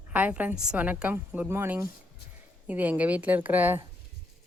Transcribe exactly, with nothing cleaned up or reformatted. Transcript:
Hi friends, வணக்கம், good morning. இது எங்கள் வீட்டில் இருக்கிற.